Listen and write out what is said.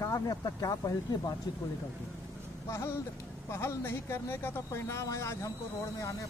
सरकार ने अब तक क्या पहल की बातचीत को लेकर के? पहल नहीं करने का तो परिणाम है आज हमको रोड में आने।